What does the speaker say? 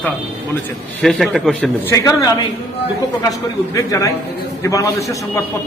বলেছেন। শেষ একটা কোশ্চেন নেব। সেই কারণে আমি দুঃখ প্রকাশ করি, উদ্বেগ জানাই যে বাংলাদেশের সংবাদপত্র।